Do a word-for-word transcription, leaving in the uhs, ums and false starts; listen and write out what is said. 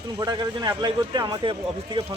নতুন ভোটার কার্ডের জন্য অ্যাপ্লাই করতে আমাকে অফিস থেকে ফোন।